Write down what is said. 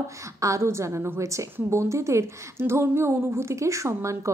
আরও জানানো হয়েছে, বন্দীদের ধর্মীয় অনুভূতিকে সম্মান।